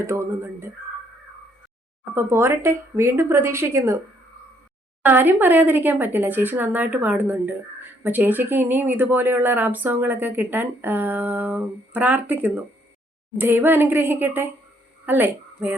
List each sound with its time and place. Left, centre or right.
0.0 s a woman's voice: right
2.1 s a woman's voice: right
5.0 s a woman's voice: right